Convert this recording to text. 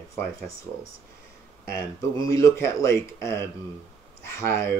Fyre Festivals. But when we look at like how